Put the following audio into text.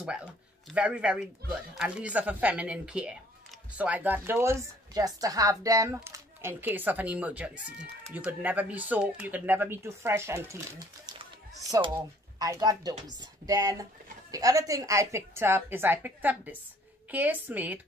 Well. Very, very good. And these are for feminine care. So I got those just to have them in case of an emergency. You could never be too fresh and clean. So I got those. Then the other thing I picked up is I picked up this Casemate.